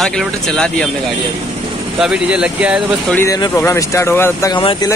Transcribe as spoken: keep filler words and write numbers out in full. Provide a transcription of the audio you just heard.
Kilometre चला दिया हमने गाड़ी अभी। तो अभी डीजे लग गया है, तो बस थोड़ी देर में प्रोग्राम स्टार्ट होगा। तब तक हमारे तिलक।